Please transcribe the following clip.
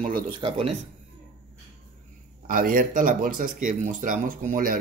Los dos capones. Abiertas las bolsas que mostramos cómo le